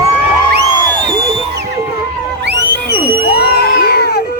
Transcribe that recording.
BJP సహకారం ఉంది.